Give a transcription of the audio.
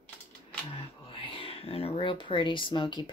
Oh boy. And a real pretty smoky